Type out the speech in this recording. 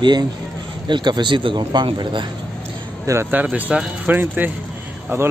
Bien, el cafecito con pan, ¿verdad? De la tarde está frente a